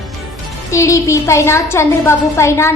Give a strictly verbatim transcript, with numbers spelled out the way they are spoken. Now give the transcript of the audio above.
TDP పైన, చంద్రబాబు పైన.